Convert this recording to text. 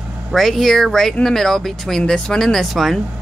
Right here, right in the middle between this one and this one.